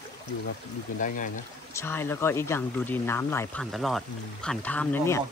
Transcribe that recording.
อยู่แบบอยู่กันได้ง่ายนะ ใช่แล้วก็อีกอย่างดูดีน้ำไหลผ่านตลอด ผ่านถ้ำนะเนี่ย